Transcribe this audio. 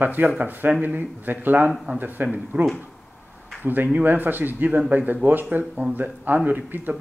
Patriarchal family, the clan, and the family group, to the new emphasis given by the Gospel on the unrepeatable